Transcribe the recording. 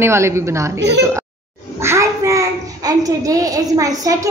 वाले भी बना लिए। तो Hi friends, and today is my second.